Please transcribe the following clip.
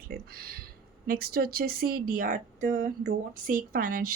Next వచ్చేసి డిఆర్త్, don't seek financial.